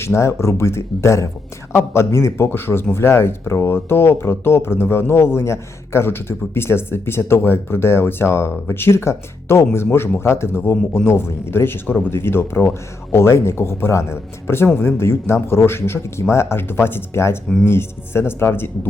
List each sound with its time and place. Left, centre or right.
0.0 s speech: left